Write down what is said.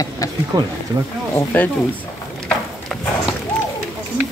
Afiyet olsun.